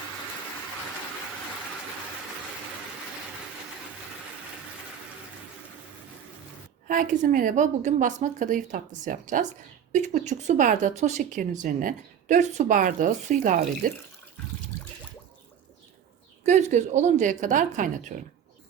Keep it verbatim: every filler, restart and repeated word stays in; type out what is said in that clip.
Herkese merhaba. Bugün basma kadayıf tatlısı yapacağız. üç buçuk su bardağı toz şekerin üzerine dört su bardağı su ilave edip göz göz oluncaya kadar kaynatıyorum.